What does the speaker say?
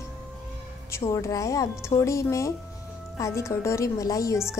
छोड़ रहा है। अब थोड़ी मैं आधी कटोरी मलाई यूज़।